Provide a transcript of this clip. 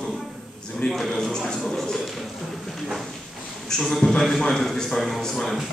Землі КД Зошківського. Якщо запитань немає, то тоді ставлю на голосування.